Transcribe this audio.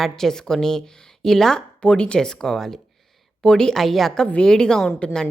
Add చేసుకొని ఇలా పొడి చేసుకోవాలి. పొడి అయ్యాక వేడిగా ఉంటుందండి.